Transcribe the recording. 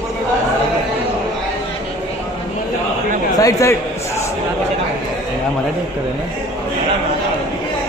Side side. Marathi actor आहे ना.